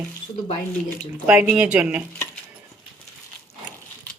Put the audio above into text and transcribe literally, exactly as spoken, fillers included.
শুধু বাইন্ডিং এর জন্য। বাইন্ডিংয়ের জন্যে।